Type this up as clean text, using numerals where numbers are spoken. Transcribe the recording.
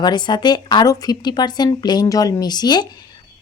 খাবারের সাথে আরও 50% প্লেন জল মিশিয়ে।